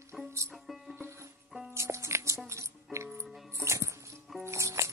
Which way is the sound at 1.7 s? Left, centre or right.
Right.